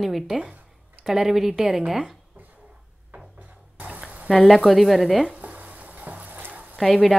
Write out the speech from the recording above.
விட்டு கிளறி விட்டுட்டே இருங்க. நல்லா கொதி வருது. கைவிடா.